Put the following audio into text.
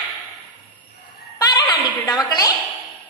പറ കണ്ടിട്ടുണ്ടോ മക്കളെ?